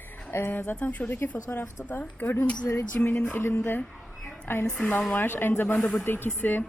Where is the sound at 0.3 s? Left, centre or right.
Left.